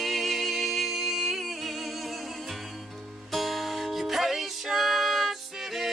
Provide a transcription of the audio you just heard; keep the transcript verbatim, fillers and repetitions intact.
Your patience, it